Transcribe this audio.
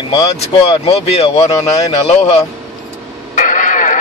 Mod Squad, Mobile 109, aloha.